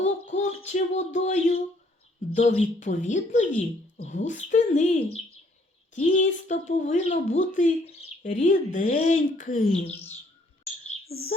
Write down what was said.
Молоком чи водою до відповідної густини. Тісто повинно бути ріденьким.